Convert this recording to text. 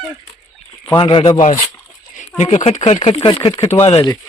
पांढरा डबा आहे. हे खटखट खटखट खटखट वाजायले.